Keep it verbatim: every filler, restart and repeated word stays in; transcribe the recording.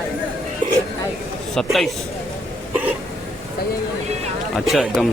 सत्ताईस. अच्छा, एकदम.